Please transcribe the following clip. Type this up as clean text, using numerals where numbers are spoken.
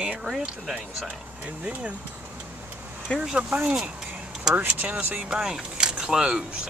Can't rent the dang thing. And then here's a bank. First Tennessee Bank closed.